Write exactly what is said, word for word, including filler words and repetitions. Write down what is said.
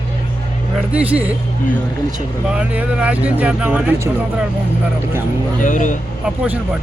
విడదీసి వాళ్ళు ఏదో రాజకీయం చేద్దామని కుతంత్రాలు పంపుతున్నారు. ఎవరు? Opposition party.